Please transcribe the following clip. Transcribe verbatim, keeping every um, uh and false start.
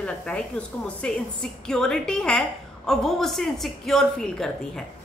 लगता है कि उसको मुझसे इनसिक्योरिटी है और वो मुझसे इनसिक्योर फील करती है।